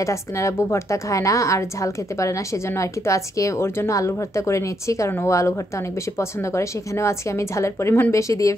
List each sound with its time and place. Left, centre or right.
0.0 s a woman's voice: left